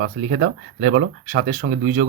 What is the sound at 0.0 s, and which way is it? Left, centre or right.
Speech, right.